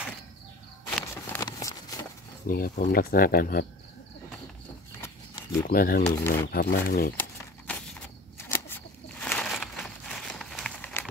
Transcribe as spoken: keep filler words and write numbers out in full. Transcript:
นี่ครับผมลักษณะการพับ บิดมาทางนี้พี่น้องพับมาทางนี้